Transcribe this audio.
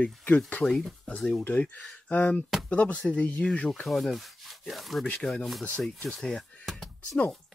Good clean, as they all do, but obviously the usual kind of rubbish going on with the seat just here. It's not